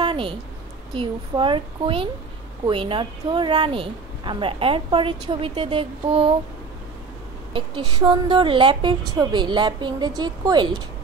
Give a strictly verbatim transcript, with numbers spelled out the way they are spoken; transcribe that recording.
Rani. Q for queen, queen অর্থ রানী। আমরা এরপরের ছবিতে দেখব একটি সুন্দর ল্যাপের ছবি। ল্যাপ ইংরেজি কুইল্ট।